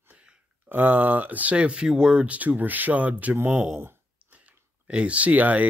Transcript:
Say a few words to Rashad Jamal, a CIA